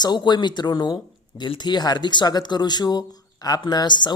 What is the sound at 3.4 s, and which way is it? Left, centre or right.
Speech, left.